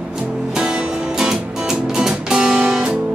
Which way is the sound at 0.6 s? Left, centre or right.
Centre.